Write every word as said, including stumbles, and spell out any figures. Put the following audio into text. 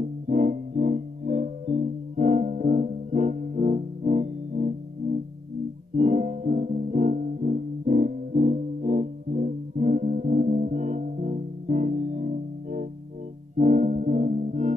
(no speech)